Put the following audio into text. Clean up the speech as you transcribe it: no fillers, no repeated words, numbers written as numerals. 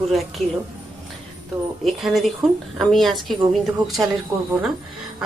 পুরো 1 কিলো। তো এখানে দেখুন, আমি আজকে গোবিন্দভোগ চালের করব না।